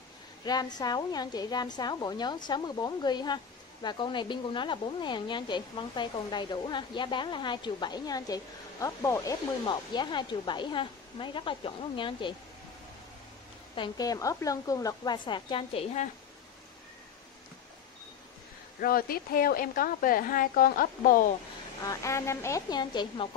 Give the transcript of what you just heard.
RAM 6 nha anh chị, RAM 6, bộ nhớ 64 GB ha. Và con này pin của nó là 4.000 nha anh chị, vân tay còn đầy đủ ha. Giá bán là 2,7 triệu nha anh chị. Oppo F11 giá 2,7 triệu ha. Máy rất là chuẩn luôn nha anh chị. Tặng kèm ốp lưng cương lực và sạc cho anh chị ha. Rồi tiếp theo em có về hai con Oppo A5s nha anh chị. Một.